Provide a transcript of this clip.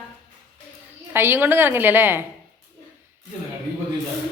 കയ്യും കൊണ്ട് കറങ്ങില്ലല്ലേ?